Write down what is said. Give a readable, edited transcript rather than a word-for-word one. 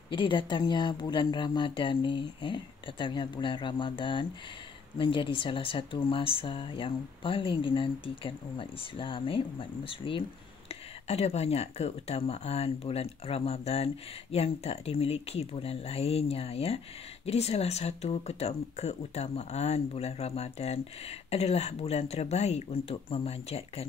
Jadi datangnya bulan Ramadan ni, datangnya bulan Ramadan menjadi salah satu masa yang paling dinantikan umat Islam, umat Muslim. Ada banyak keutamaan bulan Ramadan yang tak dimiliki bulan lainnya, ya. Jadi salah satu keutamaan bulan Ramadan adalah bulan terbaik untuk memanjatkan